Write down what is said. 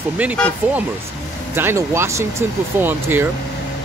For many performers. Dinah Washington performed here.